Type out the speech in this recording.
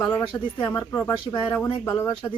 ভালোবাসা দিচ্ছে, আমার প্রবাসী ভাইয়েরা অনেক ভালোবাসা।